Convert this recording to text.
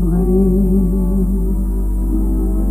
Ren.